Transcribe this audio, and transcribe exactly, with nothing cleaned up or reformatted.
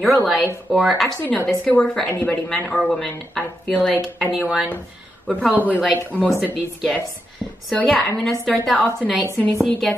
Your life, or actually no, this could work for anybody, men or women. I feel like anyone would probably like most of these gifts. So yeah, I'm gonna start that off tonight. As soon as he gets